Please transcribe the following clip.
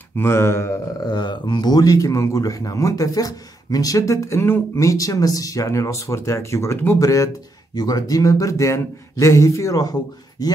مبولي كما نقولوا حنا، منتفخ من شدة انه ما يتشمسش. يعني العصفور تاعك يقعد مبرد، يقعد ديما بردان، لاهي في روحه.